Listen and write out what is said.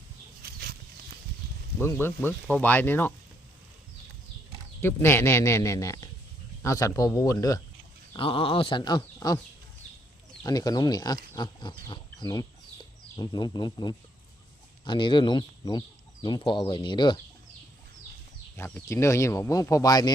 เบิ่ง เบิ่ง เบิ่ง พอบายแน่เนาะ จึ๊บ แน่ แน่ แน่ แน่ แน่ เอาสั่น พ่อบ่วนเด้อ เอา เอา เอาสั่น เอา เอา อันนี้ขนมนี่ เอา เอา เอา เอา ขนม หนม หนม หนม หนม อันนี้เด้อ หนม หนม หนมพ่อเอาไว้นี่เด้อ อยากกินเด้อ ยินบ่ เบิ่งพ่อบายแน่